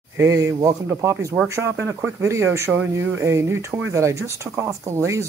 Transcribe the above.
Hey, welcome to Poppy's Workshop and a quick video showing you a new toy that I just took off the laser.